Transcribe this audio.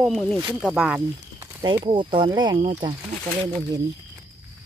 มื้อนี้เพิ่นกะบาน ใส่โพตอนแลงเนาะจ้ะ เฮาก็เลยบ่เห็น